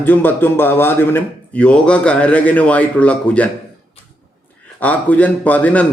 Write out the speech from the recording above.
5ഉം 10ഉം ഭാവാധിപനും യോഗകാരകനുമായിട്ടുള്ള കുജൻ, ആ കുജൻ 11.